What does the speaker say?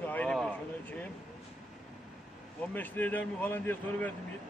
Ayrı bir şöyle şeyim. 15 lira eder mi falan diye soru verdim.